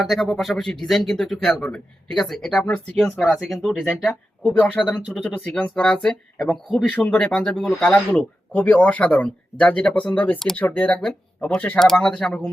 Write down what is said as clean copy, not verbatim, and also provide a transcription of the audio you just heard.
দেখাবো, পাশাপাশি ডিজাইন কিন্তু একটু খেয়াল করবেন, ঠিক আছে? এটা আপনার সিকোয়েন্স করা আছে, কিন্তু ডিজাইনটা খুবই অসাধারণ, ছোট ছোট সিকোয়েন্স করা আছে এবং খুবই সুন্দর এই পাঞ্জাবিগুলো, কালারগুলো খুবই অসাধারণ। যার যেটা পছন্দ হবে স্ক্রিনশট দিয়ে রাখবেন। অবশ্যই সারা বাংলাদেশে আমরা হোম।